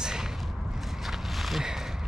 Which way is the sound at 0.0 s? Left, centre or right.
Centre.